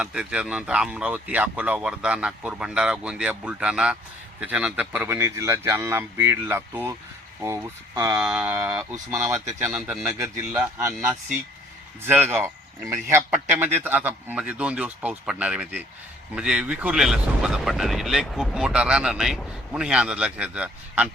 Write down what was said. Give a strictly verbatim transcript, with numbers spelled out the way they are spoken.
त्याच्यानंतर अमरावती, अकोला, वर्धा, नागपूर, भंडारा, गोंदिया, बुलढाणा, त्याच्यानंतर परभणी जिल्हा, जालना, बीड, लातूर, उस अं, उस्मानाबाद, त्याच्यानंतर नगर जिल्हा आणि नाशिक, जळगाव, म्हणजे ह्या पट्ट्यामध्येच आता म्हणजे दोन दिवस पाऊस पडणार आहे. म्हणजे म्हणजे विखुरलेल्या स्वरूपाचा पडणार आहे, लय खूप मोठा राहणार नाही, म्हणून हे अंदाज लक्षात घ्या. आणि.